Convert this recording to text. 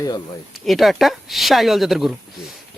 এটা একটা শাহিওয়াল জাতের গরু।